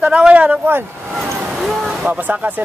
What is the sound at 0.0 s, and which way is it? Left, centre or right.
Speech, centre.